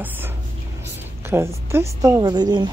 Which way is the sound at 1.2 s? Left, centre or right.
Centre.